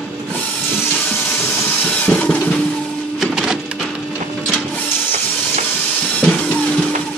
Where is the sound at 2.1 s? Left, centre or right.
Centre.